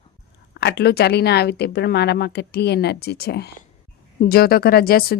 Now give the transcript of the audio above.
આટલું ચાલીને આવી તે પણ મારામાં કેટલી એનર્જી છે. જો તો ખરા, જ્યાં સુધી.